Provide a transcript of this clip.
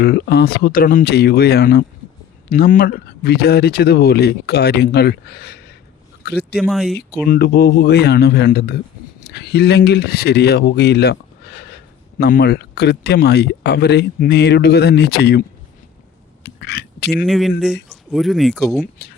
ആസൂത്രണം ചെയ്യുകയാണ്. നമ്മൾ വിചാരിച്ചതുപോലെ കാര്യങ്ങൾ കൃത്യമായി കൊണ്ടുപോവുകയാണ് വേണ്ടത്. ഇല്ലെങ്കിൽ ശരിയാവുകയില്ല. നമ്മൾ കൃത്യമായി അവരെ നേരിടുക തന്നെ ചെയ്യും. ചിന്നുവിന്റെ ഒരു നീക്കവും.